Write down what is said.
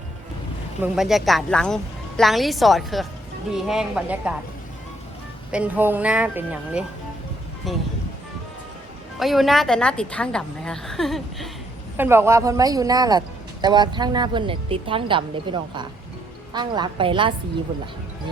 เมืองบรรยากาศหลังรีสอร์ทคือดีแห้งบรรยากาศ เป็นทงหน้าเป็นอย่างนี้ นี่ มาอยู่หน้าแต่หน้าติดทางดำนะคะ เพิ่นบอกว่าเพิ่นไม่อยู่หน้าล่ะแต่ว่าทางหน้าเพิ่นเนี่ยติดทางดำเลยพี่น้องค่ะ ทางหลักไปล่าสีพุ่นล่ะ